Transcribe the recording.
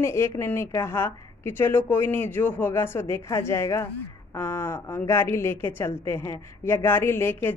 एक ने नहीं कहा कि चलो कोई नहीं, जो होगा सो देखा जाएगा, गाड़ी लेके चलते हैं या गाड़ी लेके।